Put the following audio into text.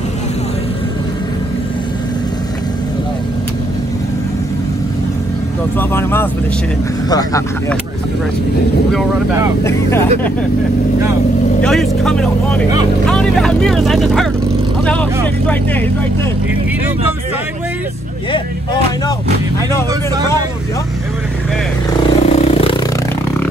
Go 1,200 miles for this shit. Yeah, we don't run it back. Yo, he was coming up on me. I don't even have mirrors. I just heard him. I was like, oh shit, he's right there. He's right there. If he didn't go sideways? Yeah. Oh, I know. I know. It would have been a problem. Yup. It would have been bad.